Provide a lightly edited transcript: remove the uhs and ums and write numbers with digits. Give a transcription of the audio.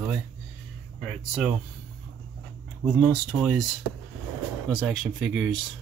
The way. Alright, so with most toys, most action figures,